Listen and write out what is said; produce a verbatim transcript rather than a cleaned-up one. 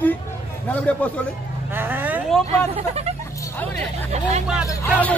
நல்லபடியா போக சொல்லு.